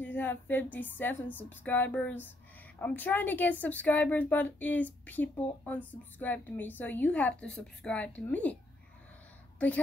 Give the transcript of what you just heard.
I have 57 subscribers. I'm trying to get subscribers, but it is people unsubscribe to me, so you have to subscribe to me. Because